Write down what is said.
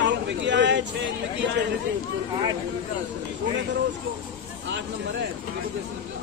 Out भी किया है, 6 भी किया है। 8 करो उसको, 8 नंबर है।